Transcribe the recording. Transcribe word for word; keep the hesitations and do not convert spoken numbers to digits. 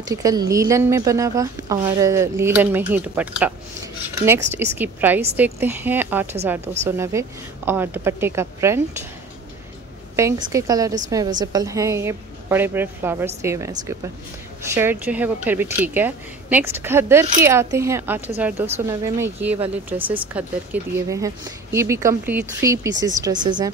Article linen में बना हुआ और लीलन में ही दुपट्टा। नेक्स्ट इसकी प्राइस देखते हैं आठ हज़ार दो सौ नब्बे और दुपट्टे का प्रिंट पिंक्स के कलर इसमें विजिबल हैं। ये बड़े बड़े फ्लावर्स दिए हुए हैं इसके ऊपर। शर्ट जो है वो फिर भी ठीक है। नेक्स्ट खद्दर के आते हैं आठ हज़ार दो सौ नब्बे में। ये वाले ड्रेसेस खद्दर के दिए हुए हैं। ये भी complete three pieces dresses हैं।